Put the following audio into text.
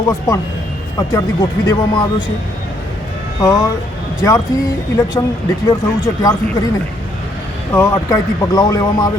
બંદોબસ્ત પણ અત્યારથી ગોઠવી દેવામાં આવ્યો છે. જ્યારથી ઇલેક્શન ડિક્લેર થયું છે ત્યારથી કરીને અટકાયતી પગલાઓ લેવામાં આવેલા.